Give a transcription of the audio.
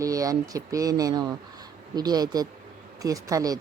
అని చెప్పి నేను వీడియో అయితే తీస్తలేదు.